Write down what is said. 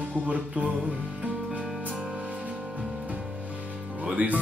Cobertor. Vou dizer.